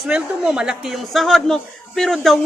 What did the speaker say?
Sweldo mo, malaki yung sahod mo, pero the